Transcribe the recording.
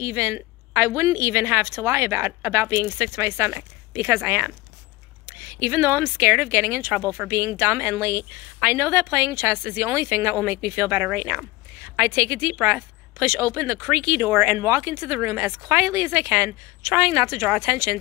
I wouldn't even have to lie about being sick to my stomach, because I am. Even though I'm scared of getting in trouble for being dumb and late, I know that playing chess is the only thing that will make me feel better right now. I take a deep breath, push open the creaky door, and walk into the room as quietly as I can, trying not to draw attention.